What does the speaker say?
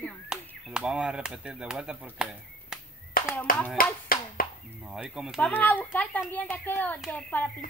Lo vamos a repetir de vuelta porque... Pero más fácil. No, hay como si... Vamos a buscar también de aquello para pintar.